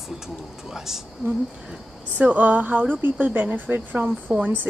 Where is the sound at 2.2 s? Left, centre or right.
Right.